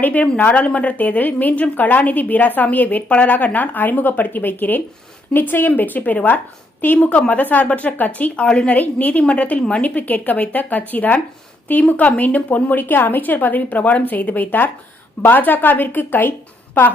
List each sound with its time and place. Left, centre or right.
0.0 s a woman's voice: left